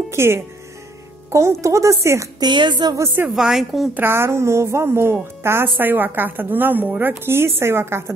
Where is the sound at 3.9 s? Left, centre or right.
Right.